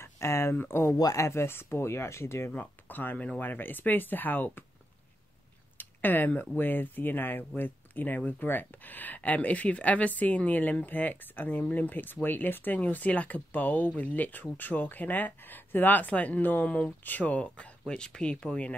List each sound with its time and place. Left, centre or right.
0.0 s speech: left
0.9 s speech: left
1.2 s speech: left
2.5 s speech: left
5.8 s a sound: left
6.5 s speech: left